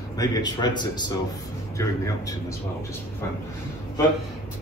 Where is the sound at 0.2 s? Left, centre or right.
Centre.